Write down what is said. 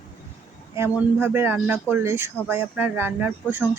এমনভাবে রান্না করলে সবাই আপনার রান্নার প্রশংসা।